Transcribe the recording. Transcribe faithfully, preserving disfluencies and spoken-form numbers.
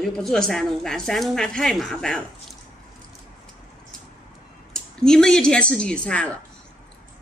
就不做三顿饭，三顿饭太麻烦了。你们一天吃几餐了？